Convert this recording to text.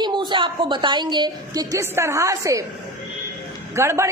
मुंह से आपको बताएंगे कि किस तरह से गड़बड़।